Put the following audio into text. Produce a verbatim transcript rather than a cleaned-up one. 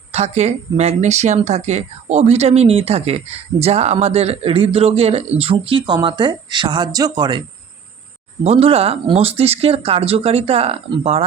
থাকে, ম্যাগনেশিয়াম থাকে ও vitamin E থাকে, যা আমাদের হৃদরোগের ঝুঁকি কমাতে সাহায্য করে। বন্ধুরা, মস্তিষ্কের কার্যকারিতা বাড়া।